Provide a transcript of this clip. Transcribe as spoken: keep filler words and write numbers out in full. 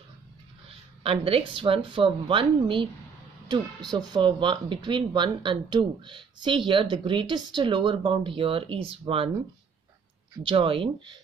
And the next one for one meet two. So for one, between one and two, see here the greatest lower bound here is one, join.